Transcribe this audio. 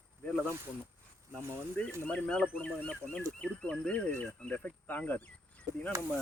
வேரில் தான் போடணும். நம்ம வந்து இந்த மாதிரி மேலே போடும்போது என்ன பண்ணணும், இந்த குருத்து வந்து அந்த எஃபெக்ட் தாங்காது. பார்த்திங்கன்னா நம்ம.